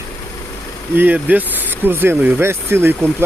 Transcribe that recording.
І диск з корзиною. Весь цілий комплект.